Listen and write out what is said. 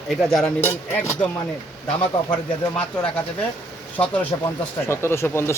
এটা যারা নেবেন একদম মানে ধামাকা অফারে দিয়ে দেবে, মাত্র রাখা যাবে 1750 টাকা। 1750।